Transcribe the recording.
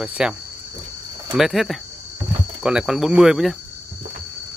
Xem. Mệt hết này. Con này con 40 nhá.